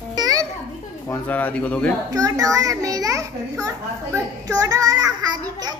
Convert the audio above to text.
कौन सा आदि को दोगे? छोटा वाला मेरा, छोटा वाला हादी के।